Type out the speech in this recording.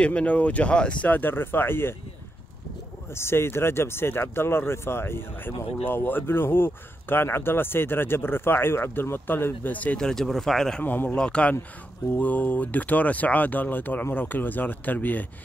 من وجهاء السادة الرفاعية السيد رجب السيد عبد الله الرفاعي رحمه الله، وابنه كان عبد الله السيد رجب الرفاعي، وعبد المطلب السيد رجب الرفاعي رحمهم الله كان، والدكتورة سعاد الله يطول عمرها وكيل وزارة التربية.